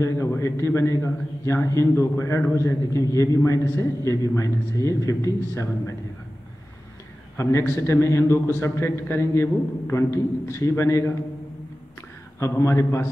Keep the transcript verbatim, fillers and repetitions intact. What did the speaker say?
जाएगा, वो एट्टी बनेगा। यहाँ इन दो को ऐड हो जाएगा क्योंकि ये भी माइनस है, ये भी माइनस है, ये फिफ्टी सेवन बनेगा। अब नेक्स्ट स्टेप में इन दो को सब्ट्रैक्ट करेंगे, वो ट्वेंटी थ्री बनेगा। अब हमारे पास।